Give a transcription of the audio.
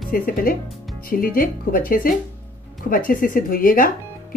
इसे पहले छील लीजिए खूब अच्छे से, खूब अच्छे से इसे धोइएगा।